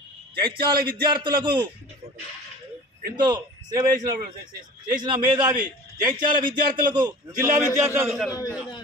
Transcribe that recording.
జగిత్యాల విద్యార్థులకు ఎంతో సేవ చేసిన మేధావి, జగిత్యాల విద్యార్థులకు, జిల్లా విద్యార్థులకు.